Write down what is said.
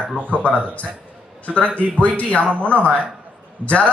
লক্ষ্য করা যাচ্ছে। সুতরাং এই বইটি আমার মনে হয় যারা